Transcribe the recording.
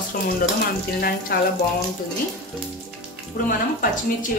అవసరం ఉండదు, మనం తినడానికి చాలా బాగుంటుంది. ఇప్పుడు మనం పచ్చిమిర్చి.